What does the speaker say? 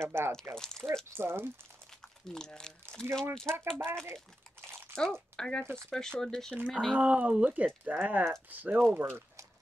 About your trip some. No. You don't want to talk about it? Oh, I got the special edition mini. Oh, look at that. Silver.